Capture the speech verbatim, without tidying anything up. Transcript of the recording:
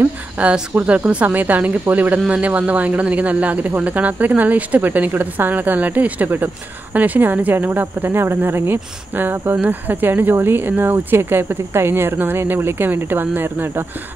School തുറക്കുന്ന സമയത്താണെങ്കിൽ പോലും ഇവിടെ നിന്ന് തന്നെ വന്ന് വാങ്ങിക്കണമെന്ന് എനിക്ക് നല്ല ആഗ്രഹമുണ്ട്. കാരണം അത്രയ്ക്ക് നല്ല ഇഷ്ടപ്പെട്ടു എനിക്ക് ഇവിടുത്തെ സാധനങ്ങളൊക്കെ നല്ലതായിട്ട് ഇഷ്ടപ്പെട്ടു. അതിനുശേഷം ഞാനും ചേട്ടനും കൂടെ അപ്പോൾ തന്നെ അവിടെ നിന്ന് ഇറങ്ങി. അപ്പോൾ ഒന്ന് ചേട്ടന് ജോലി ഇന്ന് ഉച്ചയൊക്കെ ആയപ്പോഴത്തേക്ക് കഴിഞ്ഞായിരുന്നു. അങ്ങനെ എന്നെ വിളിക്കാൻ വേണ്ടിയിട്ട് വന്നായിരുന്നു കേട്ടോ.